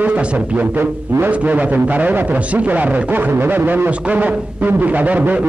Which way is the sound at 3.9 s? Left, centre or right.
Right.